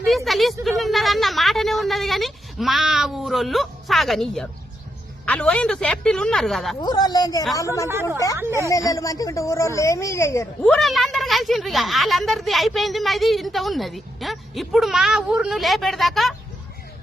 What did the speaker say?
తీస్తా లిస్టులు ఉన్నదన్న మాటనే ఉన్నది కానీ మా ఊరోళ్ళు సాగనియ్యరు. వాళ్ళు పోయిండ్రు, సేఫ్టీలు ఉన్నారు కదా. ఊరోళ్ళు ఏం చేయరు? వాళ్ళు మంచిగా ఉంటే, ఎమ్మెల్యేలు మంచిగా ఉంటే ఊరోళ్ళు ఏమీ చేయరు. ఊరోళ్ళు అందరు కలిసిండ్రు ఇక. వాళ్ళందరిది అయిపోయింది, మాది ఇంత ఉన్నది. ఇప్పుడు మా ఊరును లేపేదాకా.